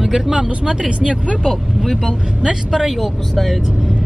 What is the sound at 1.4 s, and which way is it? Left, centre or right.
Speech, centre.